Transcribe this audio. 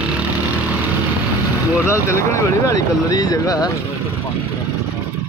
Motorcycle तिलकनी बड़ी भैड़ी कल्लरी जगह ऐ।